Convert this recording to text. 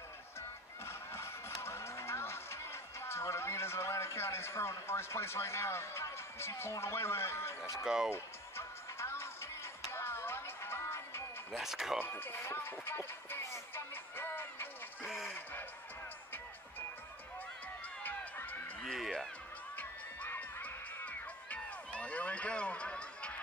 200 meters in Atlantic County is Pearl in the first place right now. She pulling away with it. Let's go. Let's go. Yeah. Oh, here we go.